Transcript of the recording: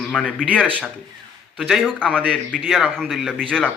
মানে বিডিআরের সাথে। তো যাই হোক, আমাদের বিডিআর আলহামদুলিল্লাহ বিজয় লাভ।